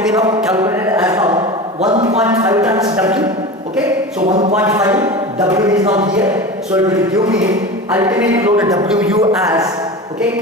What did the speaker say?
Be now calculated as now 1.5 times W. Okay, so 1.5 W is now here. So it will give me ultimate load WU as, okay,